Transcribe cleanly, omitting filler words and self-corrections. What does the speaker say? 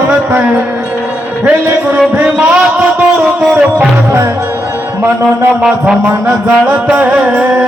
बोलतय, हे लेकरू भीमात दूर दूर पळतय, म्हणून माझं मन जळतय.